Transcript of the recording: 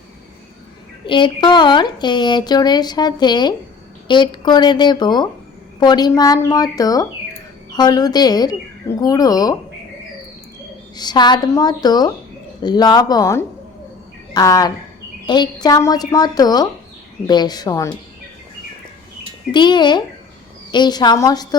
এরপর এই এঁচোড়ের সাথে এড করে দেব পরিমাণ মতো হলুদের গুঁড়ো, স্বাদ মতো লবণ আর 1 চামচ মতো বেসন দিয়ে এই সমস্ত।